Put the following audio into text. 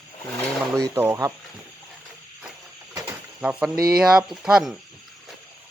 พรุ่งนี้มันลุยต่อครับ หลับฝันดีครับทุกท่าน